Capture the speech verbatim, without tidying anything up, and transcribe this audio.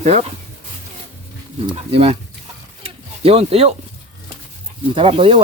Sarap. Hmm, di ba? Yun, tuyo. Mm, sarap tuyo.